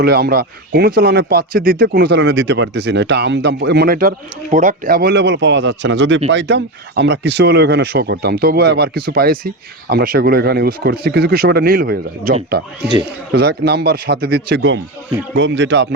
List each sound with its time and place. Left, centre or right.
0.0 s speech: right